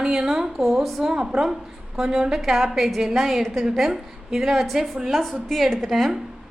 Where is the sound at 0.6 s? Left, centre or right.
Centre.